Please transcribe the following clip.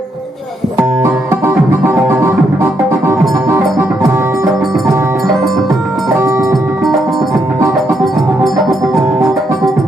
(no speech)